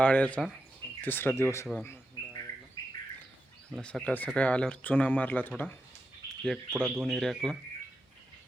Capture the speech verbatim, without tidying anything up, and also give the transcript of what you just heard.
आळ्याचा तिसरा दिवस आहे बघा. सकाळ सकाळी आल्यावर चुना मारला थोडा, एक पुडा दोन्ही रॅकला.